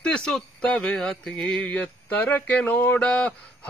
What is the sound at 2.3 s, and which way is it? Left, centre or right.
A man's voice, left.